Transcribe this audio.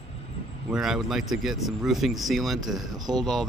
where I would like to get some roofing sealant to hold all